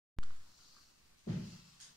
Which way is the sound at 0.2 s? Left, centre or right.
Centre.